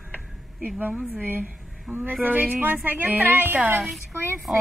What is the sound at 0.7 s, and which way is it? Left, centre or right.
Speech, right.